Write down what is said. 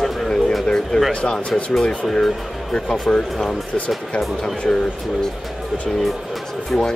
You know, they're just on. So it's really for your comfort to set the cabin temperature to what you need. If you want.